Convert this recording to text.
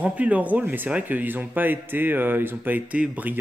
Rempli leur rôle, mais c'est vrai qu'ils n'ont pas été brillants.